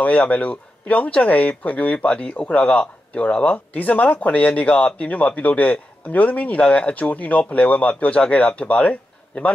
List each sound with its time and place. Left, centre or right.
0.0 s a man's voice: left